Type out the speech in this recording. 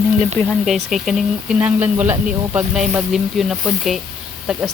Ning limpyuhan, guys, kay kaning kinahanglan wala ni o pag naay maglimpyo na pod kay tag-as.